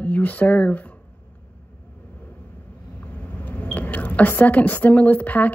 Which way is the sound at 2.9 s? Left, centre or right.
Left.